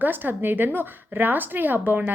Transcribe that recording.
August 15ನ್ನು ರಾಷ್ಟ್ರೀಯ ಹಬ್ಬವನ್ನಾಗಿ.